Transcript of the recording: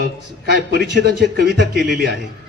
काय परिच्छेदांची एक कविता केलेली आहे.